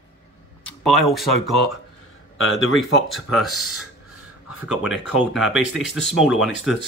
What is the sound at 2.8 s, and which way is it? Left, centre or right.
Speech, centre.